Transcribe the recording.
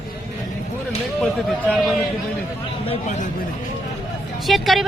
गोरे लई पळते ते, चार बैल, ते बैल लई पळते बैल. शेतकरी.